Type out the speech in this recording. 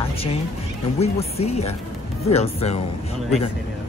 Watching, and we will see you real soon. On the next video.